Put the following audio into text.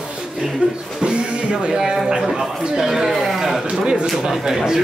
やばいやばい。とりあえず。